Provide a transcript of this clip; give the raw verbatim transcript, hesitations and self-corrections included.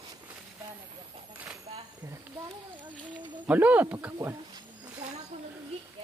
Wala, pagkakuan.